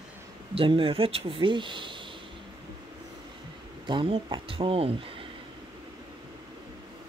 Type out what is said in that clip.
De me retrouver dans mon patron.